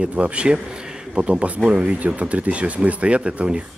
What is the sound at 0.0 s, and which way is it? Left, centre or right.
A man's voice, right.